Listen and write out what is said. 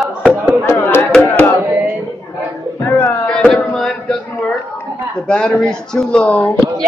Okay, never mind, it doesn't work. The battery's too low.